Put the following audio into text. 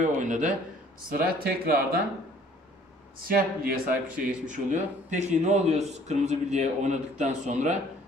Oynadı. Sıra tekrardan siyah bilye sahip kişiye geçmiş oluyor. Peki ne oluyor kırmızı bilye oynadıktan sonra?